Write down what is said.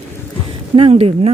นั่งดื่มนั่ง